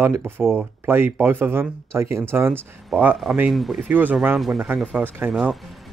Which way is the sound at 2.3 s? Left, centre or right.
Right.